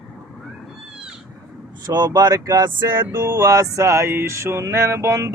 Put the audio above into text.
সবার কাছে দোয়া চাই, শুনেন বন্ধু।